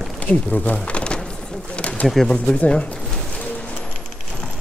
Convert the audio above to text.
I druga. Dziękuję bardzo, do widzenia.